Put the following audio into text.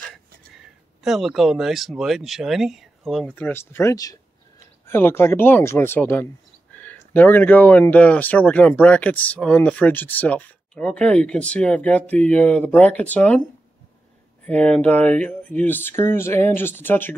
That'll look all nice and white and shiny, along with the rest of the fridge. It'll look like it belongs when it's all done. Now we're going to go and start working on brackets on the fridge itself. Okay, you can see I've got the brackets on, and I used screws and just a touch of